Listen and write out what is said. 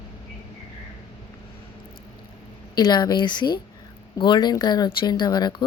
ఇలా వేసి golden colour వచ్చేంత వరకు.